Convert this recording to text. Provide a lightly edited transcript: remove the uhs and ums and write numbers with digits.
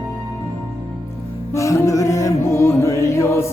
하늘의 문을.